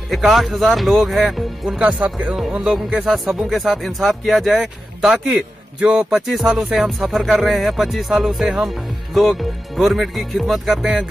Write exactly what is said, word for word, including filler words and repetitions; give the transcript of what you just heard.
इकसठ हजार लोग हैं, उनका सब उन लोगों के साथ सबों के साथ इंसाफ किया जाए, ताकि जो पच्चीस सालों से हम सफर कर रहे हैं, पच्चीस सालों से हम लोग गवर्नमेंट की खिदमत करते हैं।